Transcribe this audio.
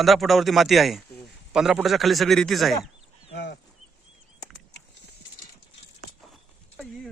15 फुटावरती माती आहे. 15 फुटाच्या खाली सगळी रेतीच आहे. हा.